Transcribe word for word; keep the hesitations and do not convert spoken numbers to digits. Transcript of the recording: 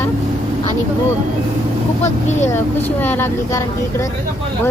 आणि खूपच खुशी व्हायला लागली, कारण की इकडं.